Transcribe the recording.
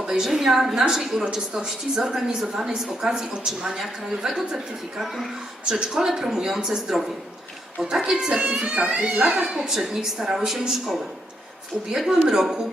Obejrzenia naszej uroczystości zorganizowanej z okazji otrzymania Krajowego Certyfikatu Przedszkole Promujące Zdrowie. O takie certyfikaty w latach poprzednich starały się szkoły. W ubiegłym roku